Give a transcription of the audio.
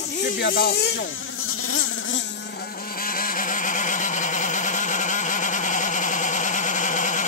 Should be about still.